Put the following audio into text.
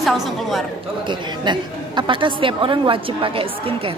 Langsung keluar. Oke, nah apakah setiap orang wajib pakai skincare?